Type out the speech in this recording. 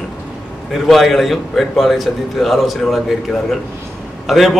நிர்வாகிகளையும் வேட்பாளரை சந்தித்து ஆலோசனை வழங்க இருக்கிறார்கள். அதே.